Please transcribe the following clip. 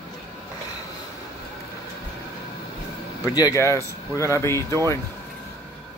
But yeah, guys, we're gonna be doing.